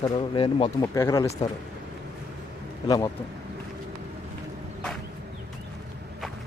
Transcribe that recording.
లేదంటే మొత్తం 30 ఎకరాలు ఇస్తారు. ఇలా మొత్తం.